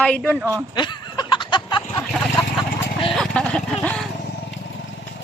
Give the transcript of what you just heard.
Dun, oh.